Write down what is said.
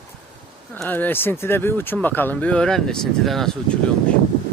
Abi esintide bir uçun bakalım. Bir öğren esintide nasıl uçuluyormuş.